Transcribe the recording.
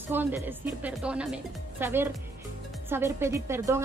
De decir perdóname, saber pedir perdón.